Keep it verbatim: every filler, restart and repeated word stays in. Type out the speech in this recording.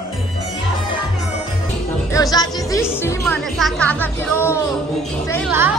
Eu já desisti, mano. Essa casa virou, sei lá.